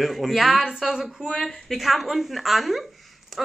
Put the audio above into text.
Unten. Ja, das war so cool. Wir kamen unten an.